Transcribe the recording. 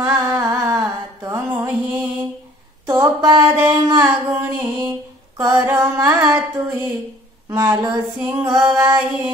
ମାତ ମୁହିଁ ତୋ ପାଦେ ମାଗୁଣି କର ମା ତୁହି ମାଲୋ ସିଂହ ବାହିନୀ।